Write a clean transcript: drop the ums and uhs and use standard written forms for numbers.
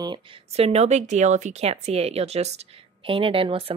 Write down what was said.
So no big deal if you can't see it, you'll just paint it in with some